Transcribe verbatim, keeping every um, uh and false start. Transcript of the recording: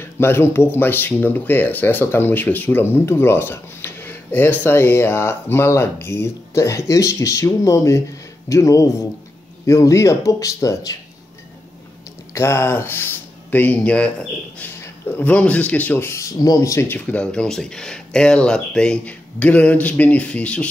Mas um pouco mais fina do que essa. Essa está numa espessura muito grossa. Essa é a malagueta. Eu esqueci o nome de novo. Eu li há pouco instante. Castanha. Vamos esquecer o nome científico dela, que eu não sei. Ela tem grandes benefícios.